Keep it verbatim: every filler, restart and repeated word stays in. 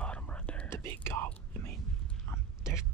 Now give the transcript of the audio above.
Bottom right there. The big gobble. I mean, um, there's.